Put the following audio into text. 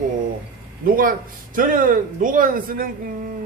노간, 저는 노간 쓰는.